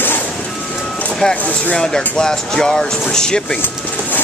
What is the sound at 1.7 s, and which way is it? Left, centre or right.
Speech, centre.